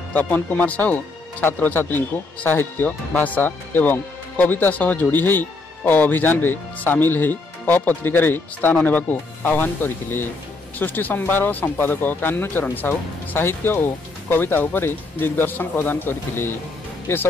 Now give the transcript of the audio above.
ତପନ କୁମାର ସାହୁ ଛାତ୍ରଛାତ୍ରୀଙ୍କୁ ସାହିତ୍ୟ, ଭାଷା ଏବଂ କବିତା ସହ ଯୋଡ଼ି ହେଇ ଅଭିଯାନରେ ସାମିଲ ହେଇ ପତ୍ରିକାରେ ସ୍ଥାନ ନେବାକୁ ଆହ୍ୱାନ କରିଥିଲେ। ସୃଷ୍ଟି ସମ୍ଭାର ସମ୍ପାଦକ କାହ୍ନୁଚରଣ ସାହୁ ସାହିତ୍ୟ ଓ କବିତା ଉପରେ ଦିଗ୍ଦର୍ଶନ ପ୍ରଦାନ କରିଥିଲେ। ଏ।